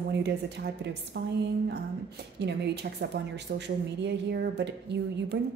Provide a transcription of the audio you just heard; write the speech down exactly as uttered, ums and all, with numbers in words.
Someone who does a tad bit of spying, um, you know, maybe checks up on your social media here, but you, you bring